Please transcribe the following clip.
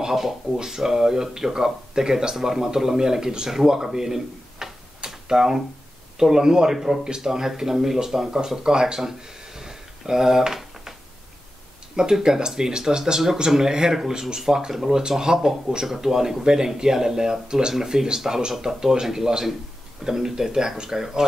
Hapokkuus, joka tekee tästä varmaan todella mielenkiintoisen ruokaviinin. Tää on todella nuori prokkista, on hetkinen milloin on 2008. Mä tykkään tästä viinistä. Tässä on joku semmoinen herkullisuusfaktori. Mä luulen, että se on hapokkuus, joka tuo niinku veden kielelle ja tulee semmoinen fiilis, että haluaisi ottaa toisenkin lasin, mitä me nyt ei tehdä, koska ei ole.